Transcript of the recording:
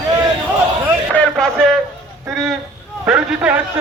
পাশে তিনি পরিচিত হচ্ছে।